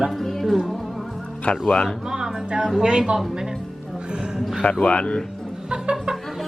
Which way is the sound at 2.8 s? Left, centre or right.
Right.